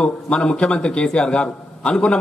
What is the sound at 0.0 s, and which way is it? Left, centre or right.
A man's voice, centre.